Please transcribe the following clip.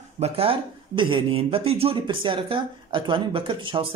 بەکار بهێنین. بەپێی جۆری پرسیارەکە ئەتوانین بە کەرتیش هاوسەنگ.